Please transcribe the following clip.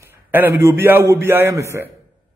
Ɛna mede obiara wɔ biara yɛ me fɛ.